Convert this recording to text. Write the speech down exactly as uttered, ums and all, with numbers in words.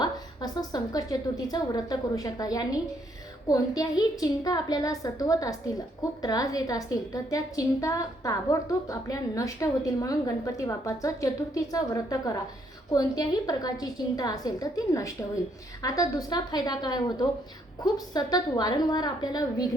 असं संकट चतुर्थीचं व्रत करू शकता. यांनी कोणत्याही चिंता आपल्याला सतवत असतील, खूप त्रास देत असतील, तर त्या चिंता ताबडतोब आपल्या नष्ट होतील. म्हणून गणपती बाप्पाचं चतुर्थीचं व्रत करा. कोणत्याही प्रकारची चिंता असेल तर ती नष्ट होईल. आता दुसरा फायदा काय होतो? खूप सतत वारंवार आपल्याला विघ्न.